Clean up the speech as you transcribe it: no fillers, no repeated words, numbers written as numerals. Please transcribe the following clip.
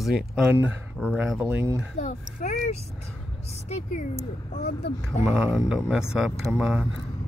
The unraveling. The first sticker on the back. Come on, don't mess up, come on.